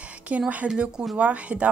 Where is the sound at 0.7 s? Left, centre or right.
Right.